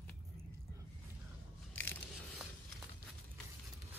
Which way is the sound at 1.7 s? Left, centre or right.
Centre.